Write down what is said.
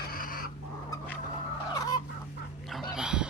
Hoppa.